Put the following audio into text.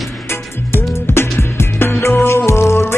Don't worry.